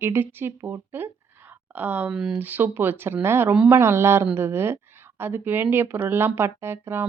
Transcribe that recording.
இடித்து போட்டு சூப்பு வச்சுருந்தேன். ரொம்ப நல்லா இருந்தது. அதுக்கு வேண்டிய பொருள்லாம் பட்டை, கிராம்பு.